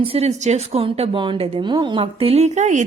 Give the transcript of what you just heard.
Insurance చేసుకుంటే బాగుండేదేమో, మాకు తెలియక.